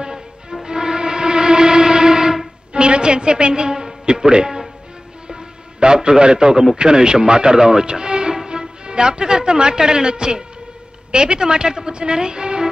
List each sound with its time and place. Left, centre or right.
0.0 s music: right
5.8 s a man's voice: right